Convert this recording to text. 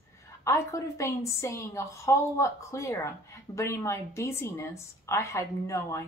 I could have been seeing a whole lot clearer, but in my busyness, I had no